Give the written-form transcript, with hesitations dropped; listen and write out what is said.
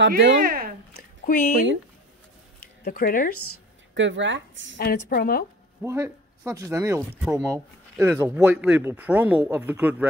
Bob Dylan. Queen. The Critters. Good Rats. And it's promo. What? It's not just any old promo. It is a white label promo of the Good